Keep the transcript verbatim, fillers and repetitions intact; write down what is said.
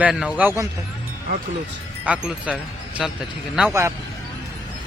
ब्याण्णव. गाव कोणतं? अकलूज. अकलूजचा आहे का? चालतं, ठीक आहे. नाव काय आपलं?